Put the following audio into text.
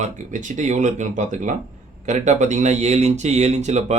Mark வச்சுட்டு எவ்வளோ இருக்குன்னு பார்த்துக்கலாம். கரெக்டாக பார்த்தீங்கன்னா 7 இன்ச்சு, 7 இன்ச்சில்.